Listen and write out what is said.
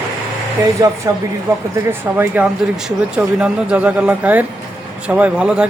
এই job shop বিডির পক্ষ থেকে সবাইকে আন্তরিক শুভেচ্ছা, অভিনন্দন। জাজাকাল্লাহ খায়ের। সবাই ভালো থাকবেন।